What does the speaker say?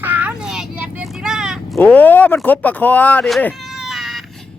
ขาวเนี่ยเหยียบเดือนจีล่า โอ้ มันครบปลาคอดิเลย